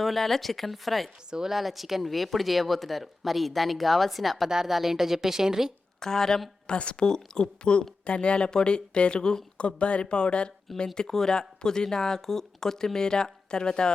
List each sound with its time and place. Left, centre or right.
0.0 s speech: centre
1.3 s speech: centre
4.4 s a woman's voice: centre
6.0 s speech: centre
6.7 s speech: left
10.9 s speech: centre